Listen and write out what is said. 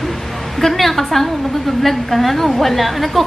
Ganun yung kasama mo, mag-vlog ka, ano, wala.